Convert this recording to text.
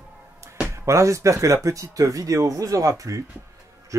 Voilà, j'espère que la petite vidéo vous aura plu. Je